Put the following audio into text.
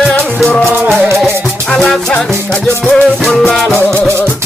Ndorowe Alasani kaje mo kulalo.